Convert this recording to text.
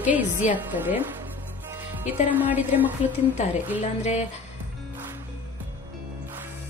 Easy ಆಗ್ತದೆ. ಈ ಥರ ಮಾಡಿದರೆ ಮಕ್ಕಳು ತಿಂತಾರೆ, ಇಲ್ಲಾಂದರೆ.